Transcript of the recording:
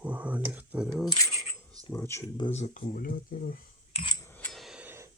Вага ліхтаря, значить, без акумулятора.